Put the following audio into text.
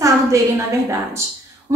Dele, na verdade.